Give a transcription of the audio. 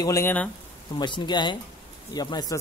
खोलेंगे ना तो मशीन क्या है ये अपना इस तरह।